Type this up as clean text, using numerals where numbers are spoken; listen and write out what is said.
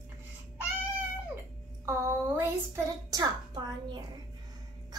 And always put a top on your